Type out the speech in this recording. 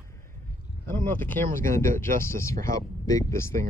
I don't know if the camera's going to do it justice for how big this thing